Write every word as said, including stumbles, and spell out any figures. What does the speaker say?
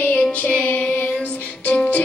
A chance to do.